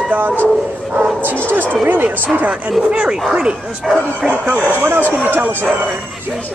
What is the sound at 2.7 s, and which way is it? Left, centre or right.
Speech, right.